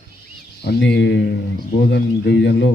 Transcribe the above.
అన్ని బోధన్ డివిజన్లో.